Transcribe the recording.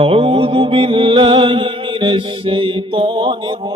أعوذ بالله من الشيطان.